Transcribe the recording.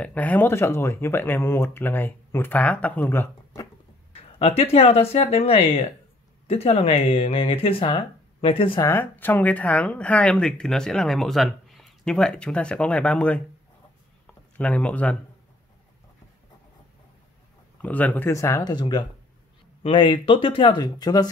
Ngày 21 ta chọn rồi, như vậy ngày mùng 1 là ngày nguyệt phá, ta không dùng được. Tiếp theo ta xét đến ngày tiếp theo là ngày thiên xá. Ngày thiên xá trong cái tháng 2 âm lịch thì nó sẽ là ngày Mậu Dần. Như vậy chúng ta sẽ có ngày 30 là ngày Mậu Dần. Mậu Dần có thiên xá có thể dùng được. Ngày tốt tiếp theo thì chúng ta.